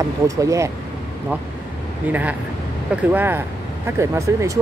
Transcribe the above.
ำโพชัวแยกเนาะ นี่นะฮะก็คือว่าถ้าเกิดมาซื้อในช่วง